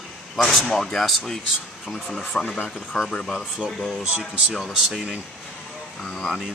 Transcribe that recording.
A lot of small gas leaks coming from the front and the back of the carburetor by the float bowls. You can see all the staining on the